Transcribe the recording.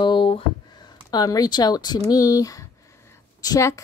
Reach out to me. Check.